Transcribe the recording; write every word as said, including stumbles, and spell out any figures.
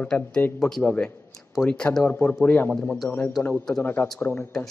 দেখবো কীভাবে? পরীক্ষা দেওয়ার পরপরই আমাদের মধ্যে অনেক ধরনের উত্তেজনা কাজ করে, অনেক টেনশন।